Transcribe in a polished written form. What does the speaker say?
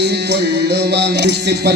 ಕೊಳ್ಳುವ.